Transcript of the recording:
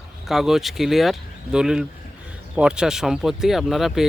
কাগজ ক্লিয়ার, দলিল পর্চার সম্পত্তি আপনারা পেয়ে।